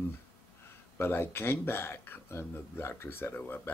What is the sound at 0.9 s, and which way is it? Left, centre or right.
Speech, left.